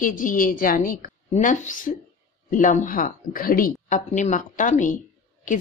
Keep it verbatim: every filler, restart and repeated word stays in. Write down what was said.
के जिए जाने का नफ्स लम्हा घड़ी अपने मक्ता में। कि।